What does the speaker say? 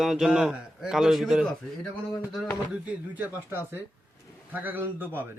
জন্য হ্যাঁ, কালোর ভিতরে আছে। এটা কোনো ধরুন আমার 2, 4, 5টা আছে, থাকাকালীন তো পাবেন।